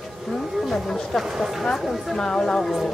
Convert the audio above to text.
Hm? Guck mal, dem stopft das Rad ins Maul.